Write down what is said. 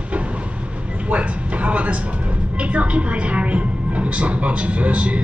Wait, how about this one? It's occupied, Harry. Looks like a bunch of first years.